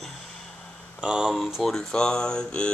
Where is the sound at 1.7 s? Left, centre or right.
Centre.